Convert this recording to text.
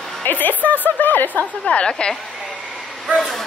It's not so bad. It's not so bad. Okay.